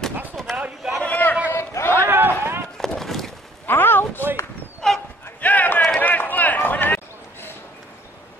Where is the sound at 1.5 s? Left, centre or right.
Left.